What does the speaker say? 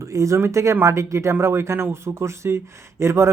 এই জমি থেকে মাটি কেটে আমরা ওইখানে উঁচু করছি। এরপরে।